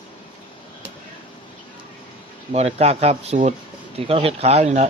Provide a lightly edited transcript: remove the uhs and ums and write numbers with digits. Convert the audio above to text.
บ่ได้กักครับ สูตรที่เขาเฮ็ดขายนี่นะ